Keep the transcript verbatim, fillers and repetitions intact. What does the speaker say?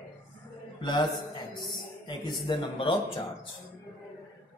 plus X. X is the number of charge.